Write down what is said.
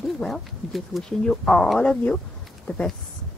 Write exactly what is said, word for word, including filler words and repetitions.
Well, just wishing you, all of you, the best.